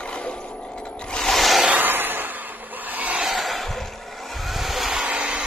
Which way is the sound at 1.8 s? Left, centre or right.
Right.